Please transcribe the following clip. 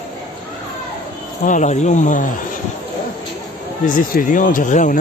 Voilà، اليوم les étudiants جراونا.